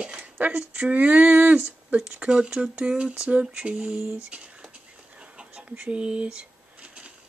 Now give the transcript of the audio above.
There's trees. Let's cut down some trees. Some trees.